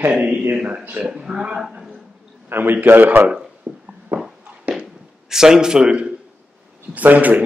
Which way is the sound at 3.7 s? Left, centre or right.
Right.